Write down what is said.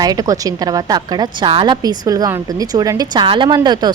బయటకు వచ్చిన తర్వాత అక్కడ చాలా పీస్ఫుల్గా ఉంటుంది. చూడండి, చాలా మంది అయితే.